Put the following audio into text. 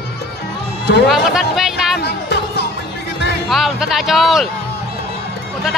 ចូល បសិទ្ធឆ្វេងស្ដាំ អបសិទ្ធដើរចូល បសិទ្ធ។